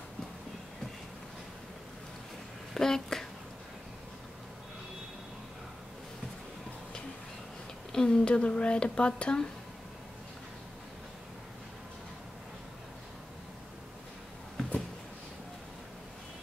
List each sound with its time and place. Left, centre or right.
2.7 s speech: centre
7.9 s speech: centre